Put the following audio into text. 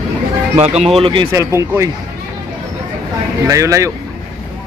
Baka mahulog yung cellphone ko eh. Layo-layo.